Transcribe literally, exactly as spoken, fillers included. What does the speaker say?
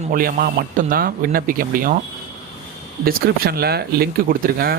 மூலியமாக மட்டும்தான் விண்ணப்பிக்க முடியும். டிஸ்கிரிப்ஷனில் லிங்க் கொடுத்துருக்கேன்.